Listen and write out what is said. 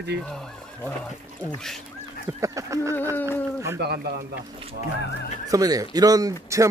간다 간다 간다. 선배님, 이런 체험.